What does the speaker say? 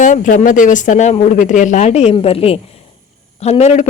ಬ್ರಹ್ಮ ದೇವಸ್ಥಾನ ಮೂಡುಬಿದ್ರೆಯ ಲಾಡಿ ಎಂಬಲ್ಲಿ 12.